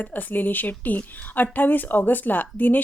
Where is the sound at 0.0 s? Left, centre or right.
Left.